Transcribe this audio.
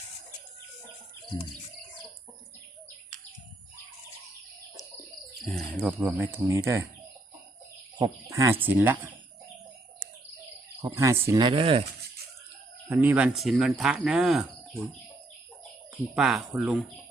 รวบรวมไว้ตรงนี้เด้อ ครบห้าศีลละ ครบห้าศีลแล้วเด้อ วันนี้วันศีลวันพระเนอะ คุณป้าคุณลุง